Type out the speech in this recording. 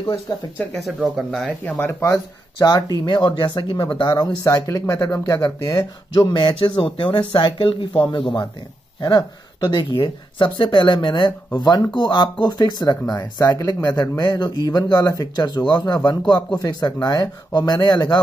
देखो इसका पिक्चर कैसे ड्रॉ करना है कि हमारे पास चार टीम है और जैसा कि मैं बता रहा हूं कि साइक्लिक मेथड में हम क्या करते हैं, जो मैचेस होते हैं उन्हें साइकिल की फॉर्म में घुमाते हैं, है ना। तो देखिए सबसे पहले मैंने 1 को आपको फिक्स रखना है। साइक्लिक मेथड में जो इवन का वाला फिक्चर्स होगा उसमें 1 को आपको फिक्स रखना है और मैंने यहां लिखा।